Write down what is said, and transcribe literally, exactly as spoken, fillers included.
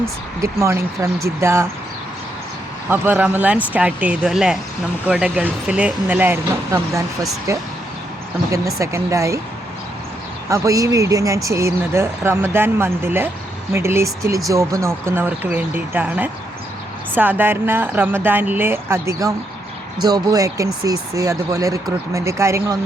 Good morning from Jeddah. അപ്പോൾ Ramadan start ചെയ്തു അല്ലേ? നമുക്കിവിടെ ഗൾഫിൽ ഇന്നലെ ആയിരുന്നു റമദാൻ ഫസ്റ്റ്, നമുക്കിന്ന് സെക്കൻഡായി. അപ്പോൾ ഈ വീഡിയോ ഞാൻ ചെയ്യുന്നത് റമദാൻ മന്തിൽ മിഡിൽ ഈസ്റ്റിൽ ജോബ് നോക്കുന്നവർക്ക് വേണ്ടിയിട്ടാണ്. സാധാരണ റമദാനിൽ അധികം ജോബ് വേക്കൻസീസ്, അതുപോലെ റിക്രൂട്ട്മെൻറ്റ് കാര്യങ്ങളൊന്നും.